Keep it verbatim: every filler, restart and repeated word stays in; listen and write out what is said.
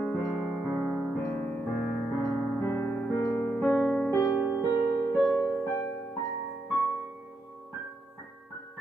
(no speech)